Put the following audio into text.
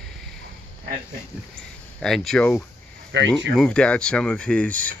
And Joe moved out some of his